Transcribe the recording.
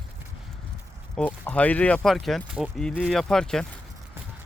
O hayrı yaparken, o iyiliği yaparken.